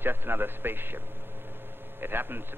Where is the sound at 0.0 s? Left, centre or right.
Right.